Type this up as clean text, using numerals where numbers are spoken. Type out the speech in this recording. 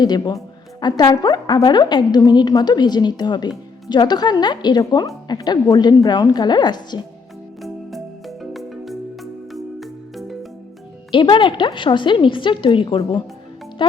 দেব। আর তারপর আবারও 1-2 মিনিট মতো ভেজে নিতে হবে, যতক্ষণ না এরকম একটা golden brown colour আসছে। এবার একটা সসের মিক্সচার তৈরি করব। তার